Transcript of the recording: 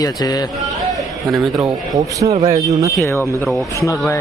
છે. અને મિત્રો, ઓપ્શનર ભાઈ હજુ નથી આવ્યા. મિત્રો, ઓપ્શનર ભાઈ.